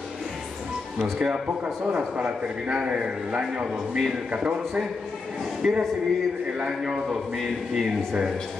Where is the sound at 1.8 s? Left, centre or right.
Right.